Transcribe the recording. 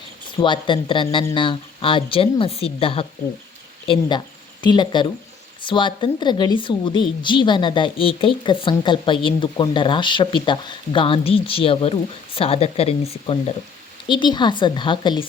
ಸ್ವಾತಂತ್ರ್ಯ ನನ್ನ ಆ ಜನ್ಮಸಿದ್ಧ ಹಕ್ಕು ಎಂದ ತಿಲಕರು ಸ್ವಾತಂತ್ರ್ಯ ಗಳಿಸುವುದೇ ಜೀವನದ ಏಕೈಕ ಸಂಕಲ್ಪ ಎಂದುಕೊಂಡ ರಾಷ್ಟ್ರಪಿತ ಗಾಂಧೀಜಿಯವರು ಸಾಧಕರೆನಿಸಿಕೊಂಡರು. ಇತಿಹಾಸ ದಾಖಲಿಸಿದೆ.